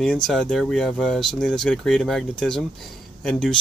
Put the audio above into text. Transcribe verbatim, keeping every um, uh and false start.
The inside there we have uh, something that's gonna create a magnetism and do